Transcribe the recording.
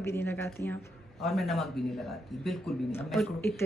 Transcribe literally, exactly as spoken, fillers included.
भी नहीं लगाती हैं आप। और मैं नमक भी नहीं लगाती, बिल्कुल भी नहीं। अब मैं इसको।